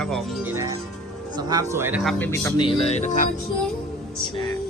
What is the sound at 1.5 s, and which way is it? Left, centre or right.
Speech, centre.